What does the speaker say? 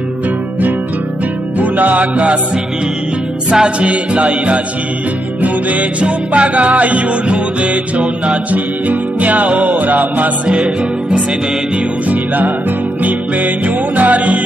Una kasili sache lairachi nude chupagayu nude chonachi ni ahora mase sene diushila ni peñunari.